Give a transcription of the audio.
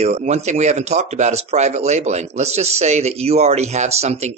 One thing we haven't talked about is private labeling. Let's just say that you already have something